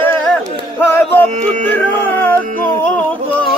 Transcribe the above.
ہائے وو پتراں کوں